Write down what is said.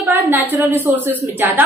बाद natural resources में ज्यादा।